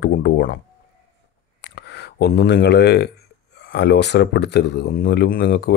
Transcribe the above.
കൊണ്ടുപോകണം. ഒന്നും നിങ്ങളെ അലോസരപ്പെടുത്തരുത്. ഒന്നിലും നിങ്ങൾക്ക്.